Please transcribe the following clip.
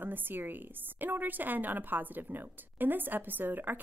On the series in order to end on a positive note. In this episode, our